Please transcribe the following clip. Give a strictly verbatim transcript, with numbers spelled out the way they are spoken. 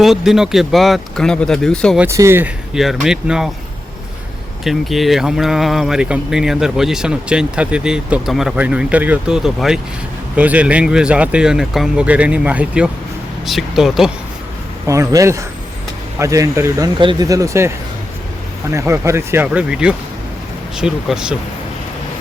બહુત દિનો કે બાદ, ઘણા બધા દિવસો પછી we are meet નાવ, કેમ કે હમણાં મારી કંપનીની અંદર પોઝિશનો ચેન્જ થતી હતી, તો તમારા ભાઈનું ઇન્ટરવ્યૂ હતું, તો ભાઈ રોજે લેંગ્વેજ હતી અને કામ વગેરેની માહિતીઓ શીખતો હતો. પણ વેલ, આજે ઇન્ટરવ્યૂ ડન કરી દીધેલું છે અને હવે ફરીથી આપણે વિડીયો શરૂ કરશું.